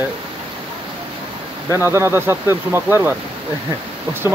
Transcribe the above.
Ben Adana'da sattığım sumaklar var. O sumak.